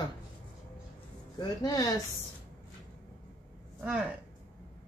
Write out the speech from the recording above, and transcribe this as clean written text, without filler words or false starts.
Goodness. All right.